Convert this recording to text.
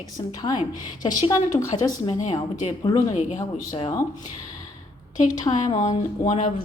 Some time. 자, 시간을 좀 가졌으면 해요. 이제 본론을 얘기하고 있어요. Take time on one of